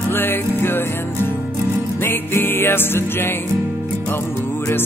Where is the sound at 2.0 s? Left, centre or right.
Left.